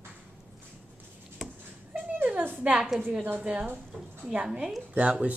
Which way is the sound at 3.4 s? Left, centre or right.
Right.